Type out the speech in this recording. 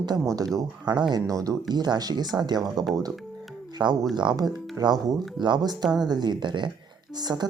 ಮೊದಲು ಹಣ ಎನ್ನುವುದು ಈ ರಾಶಿಗೆ ಸಾಧ್ಯವಾಗಬಹುದು. ರಾಹು ಲಾಭಸ್ಥಾನದಲ್ಲಿ ಇದ್ದರೆ ಸತತ.